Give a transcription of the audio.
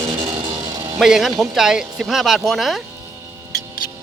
ไม่อย่างนั้นผมจ่าย15 บาทพอนะ